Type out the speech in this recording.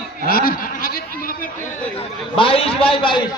হ্যাঁ, 22 বাই 22।